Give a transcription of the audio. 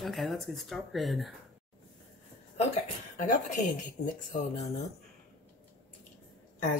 Okay, let's get started. Okay, I got the pancake mix all done up. As